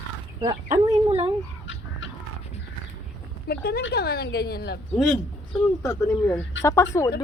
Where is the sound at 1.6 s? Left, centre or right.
Left.